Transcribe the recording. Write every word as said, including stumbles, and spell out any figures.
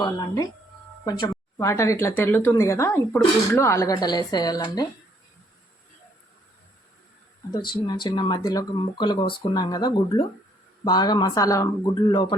కొంచెం వాటర్ ఇట్లా తెల్లుతుంది కదా, ఇప్పుడు గుడ్లు ఆలుగడ్డలు వేసేయాలండి. అదో చిన్న చిన్న మధ్యలో ముక్కలు కోసుకున్నాం కదా గుడ్లు, బాగా మసాలా గుడ్లు లోపల.